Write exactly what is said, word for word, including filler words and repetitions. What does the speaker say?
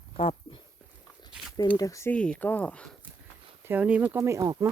กับ เป็นแท็กซี่ก็ แถวนี้มันก็ไม่ออกเนาะ